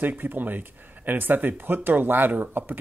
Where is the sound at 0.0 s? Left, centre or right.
Right.